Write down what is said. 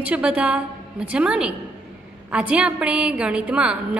છો બધા મજામાં ને? આજે આપણે ગણિતમાં